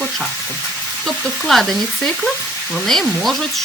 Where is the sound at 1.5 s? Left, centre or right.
Centre.